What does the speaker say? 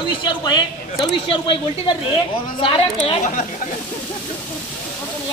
2600 रुपये, 2600 रुपये गोल्टी कर रे साऱ्या.